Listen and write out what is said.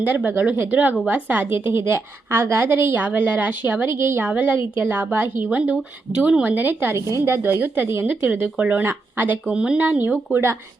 ಸಂದರ್ಭಗಳು ಎದುರಾಗುವ ಸಾಧ್ಯತೆ ಇದೆ. ಹಾಗಾದರೆ ಯಾವೆಲ್ಲ ರಾಶಿಯವರಿಗೆ ಯಾವೆಲ್ಲ ರೀತಿಯ ಲಾಭ ಈ ಒಂದು ಜೂನ್ 1ನೇ ತಾರೀಕಿನಿಂದ ದೊರೆಯುತ್ತದೆ ಎಂದು ತಿಳಿದುಕೊಳ್ಳೋಣ. ಅದಕ್ಕೂ ಮುನ್ನ ನೀವು ಕೂಡ